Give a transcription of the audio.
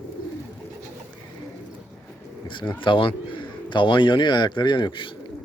Baksana tavan yanıyor, ayakları yanıyor kuş.